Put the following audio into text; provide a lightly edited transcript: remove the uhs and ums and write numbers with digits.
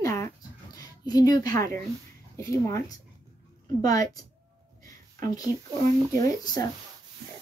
That you can do a pattern if you want, but I'm keep going to do it. So.